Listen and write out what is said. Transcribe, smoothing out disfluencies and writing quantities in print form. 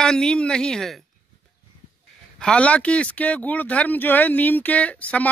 नीम नहीं है। हालांकि इसके गुण धर्म जो है नीम के समान।